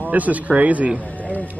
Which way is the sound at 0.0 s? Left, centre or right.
Right.